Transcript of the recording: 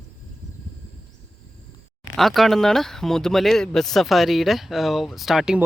ആ കാണുന്നതാണ് Mudumalai bus സഫാരിയുടെ starting.